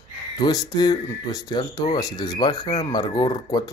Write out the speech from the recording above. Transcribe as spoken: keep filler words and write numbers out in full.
Tueste, un tueste alto, acidez baja, amargor cuatro.